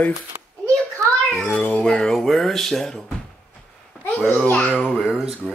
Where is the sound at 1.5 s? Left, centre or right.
Left.